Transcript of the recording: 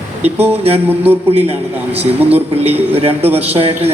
ഇപ്പോൾ ഞാൻ മുന്നൂർപ്പള്ളിയിലാണ് താമസിക്കുന്നത്. മുന്നൂർപ്പള്ളി 2 വർഷമായിട്ട്.